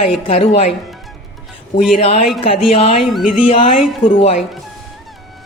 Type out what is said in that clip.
கருவாய், உயிராய் கதியாய் விதியாய் குருவாய்.